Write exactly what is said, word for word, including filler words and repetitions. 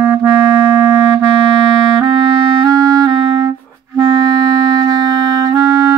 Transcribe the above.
(no speech)